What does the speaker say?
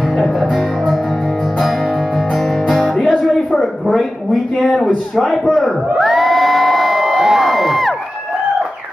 Are you guys ready for a great weekend with Stryper? Wow.